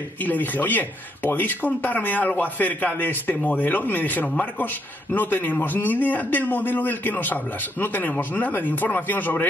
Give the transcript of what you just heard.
Y le dije, oye, ¿podéis contarme algo acerca de este modelo? Y me dijeron, Marcos, no tenemos ni idea del modelo del que nos hablas. No tenemos nada de información sobre